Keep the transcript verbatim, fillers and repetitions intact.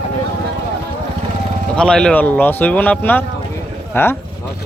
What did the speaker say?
তো ফালাইলে লস হইব না আপনার? হ্যাঁ।